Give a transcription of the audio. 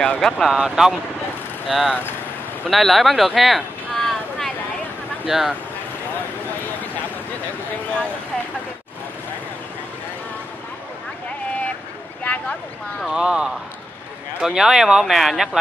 Rất là đông. Dạ. Hôm nay lễ bán được ha. À, hôm nay lễ bán. Dạ. Còn nhớ em không nè, nhắc lại.